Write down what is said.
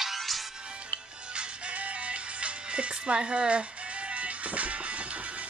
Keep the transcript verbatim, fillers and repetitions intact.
Fix my hair.